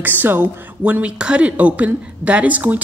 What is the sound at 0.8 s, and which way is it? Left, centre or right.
Speech, centre.